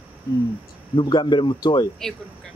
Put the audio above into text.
Ni ubwa mbere mutoye? Ego, ni ubwa.